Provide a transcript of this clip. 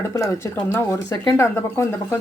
அடுப்பில் வச்சுட்டோம்னா ஒரு செகண்ட் அந்த பக்கம் இந்த பக்கம்.